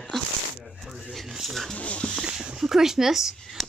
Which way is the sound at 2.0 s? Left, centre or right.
Left.